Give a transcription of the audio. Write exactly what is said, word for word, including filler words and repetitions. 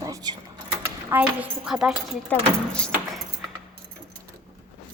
Ay, biz bu kadar kilit almıştık.